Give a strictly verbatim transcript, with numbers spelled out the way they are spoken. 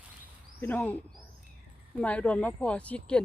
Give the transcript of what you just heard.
พี่น้องหมายอุดรมาพ้อ chicken.